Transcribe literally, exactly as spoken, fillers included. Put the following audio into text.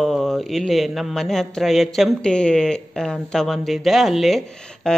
ಇಲ್ಲಿ ನಮ್ಮ ಮನೆ ಹತ್ರ H M T ಅಂತ ಒಂದಿದೆ, ಅಲ್ಲಿ.